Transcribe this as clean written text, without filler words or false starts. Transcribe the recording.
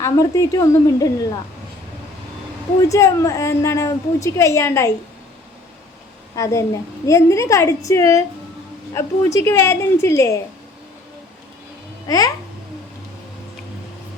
അമർത്തിയിട്ടും ഒന്നും മിണ്ടണില്ല. പൂച്ച എന്താണ്, പൂച്ചയ്ക്ക് വയ്യാണ്ടായി. അതന്നെ. നീ എന്തിനു കടിച്ച്? ആ പൂച്ചയ്ക്ക് വേദനിച്ചില്ലേ? ഏ?